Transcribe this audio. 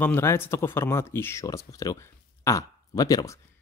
Вам нравится такой формат, еще раз повторю. Во-первых,